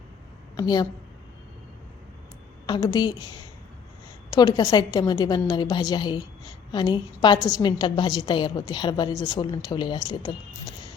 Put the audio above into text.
आम्ही अगदी थोडक्या साहित्यामध्ये बनणारी भाजी आहे आणि 5च मिनटात भाजी तयार होते, हरभरे जर सोलून ठेवलेले असले तर.